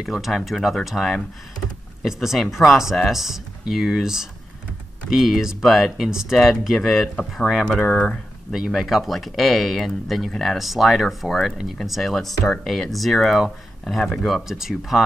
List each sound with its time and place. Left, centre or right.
0.0 s speech: centre
7.8 s speech: left
8.7 s speech: centre